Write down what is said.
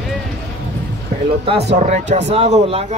Pelotazo rechazado, la